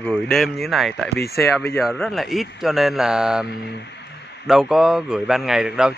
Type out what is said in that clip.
Gửi đêm như thế này, tại vì xe bây giờ rất là ít cho nên là đâu có gửi ban ngày được đâu.